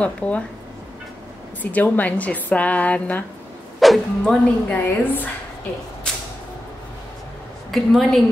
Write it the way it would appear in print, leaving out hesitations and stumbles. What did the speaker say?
Poa. Sijauma nje sana. Good morning, guys. Good morning.